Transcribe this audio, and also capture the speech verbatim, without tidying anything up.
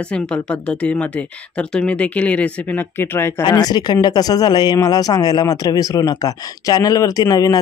Simple पद्धतीमध्ये. तर तुम्ही देखील ही रेसिपी नक्की ट्राय करा आणि श्रीखंड कसा झाला हे मला सांगायला मात्र विसरू नका. चॅनलवरती नवीन.